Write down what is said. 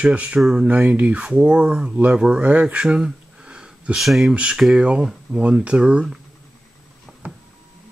Winchester 94 lever action, the same scale, 1/3.